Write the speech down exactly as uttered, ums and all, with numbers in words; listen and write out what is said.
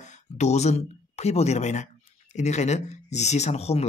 द'जोन फैबावदेरबायना, बेनिखायनो जिसे सान खम।